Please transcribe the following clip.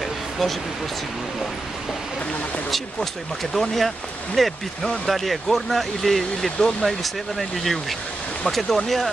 Можеби посигурно. Чим постои Македонија, не е битно дали е горна или долна, или северна или јужна. Македонија.